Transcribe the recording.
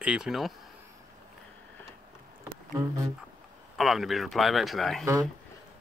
Evening all. I'm having a bit of a play about today.